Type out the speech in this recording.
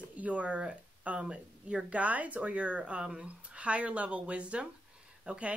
Your guides or your higher level wisdom, okay?